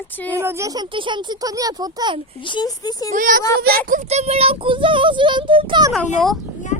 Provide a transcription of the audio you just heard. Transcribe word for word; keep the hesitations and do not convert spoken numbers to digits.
Nie no, dziesięć tysięcy to nie, potem. dziesięć tysięcy Bo ja, człowieku, w tym roku założyłem ten kanał, no. Ja.